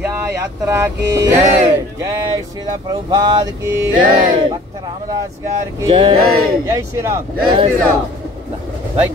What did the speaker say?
యాత్రా की జై, శ్రీల ప్రభుపాద్ की భక్త రామదాస్ గారికి జై. శ్రీరామ్. జై శ్రీరామ్.